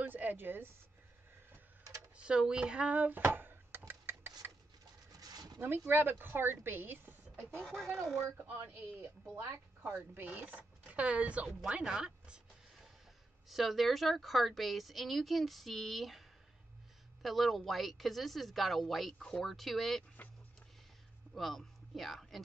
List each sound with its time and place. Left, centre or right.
0.0 s speech: right
2.1 s speech: centre
3.3 s a sound: right
5.2 s zipper: right
5.6 s a woman's voice: right
7.7 s a woman's voice: centre
8.4 s speech: right
9.4 s speech: right; by 12.4 s centre
13.5 s a woman's voice: centre
21.4 s speech: centre